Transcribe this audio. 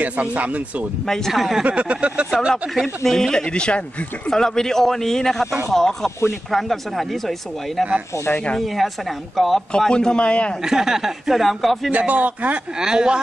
3310 ไม่ใช่ สำหรับคลิปนี้ Limited Edition สำหรับวิดีโอนี้นะครับ ต้องขอขอบคุณอีกครั้งกับสถานที่สวยๆนะครับ ผม ใช่ครับ ที่นี่ฮะสนามกอล์ฟ ขอบคุณทำไมอ่ะ สนามกอล์ฟที่ไหน อย่าบอกฮะ เพราะว่า